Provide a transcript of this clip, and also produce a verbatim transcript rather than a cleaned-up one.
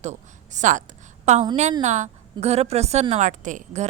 सात, पाहुण्यांना घर प्रसन्न वाटते. घर.